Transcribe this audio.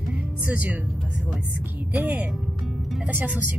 スジュがすごい好きで、私はソシ。